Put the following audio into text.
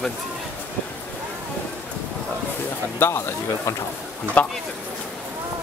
问题。是很大的一个广场，很大。